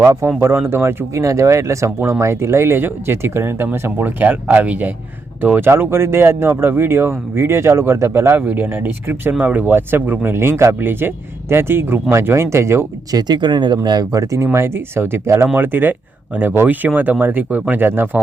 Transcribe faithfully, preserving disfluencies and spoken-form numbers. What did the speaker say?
આ ફોર્મ ભરવાનું તમારે ચૂકી ના જવાય, એટલે સંપૂર્ણ માહિતી લઈ લેજો, જેથી કરીને તમને સંપૂર્ણ ખ્યાલ આવી જાય. તો ચાલુ કરી દઈએ આજનો આપણો વિડીયો. વિડીયો ચાલુ કરતાં પહેલાં વિડીયોના ડિસ્ક્રિપ્શનમાં આપણી વોટ્સએપ ગ્રુપની લિંક આપેલી છે, ત્યાંથી ગ્રુપમાં જોઈન થઈ જવું, જેથી કરીને તમને આવી ભરતીની માહિતી સૌથી પહેલાં મળતી રહે અને ભવિષ્યમાં તમારાથી કોઈ પણ જાતના ફોર્મ.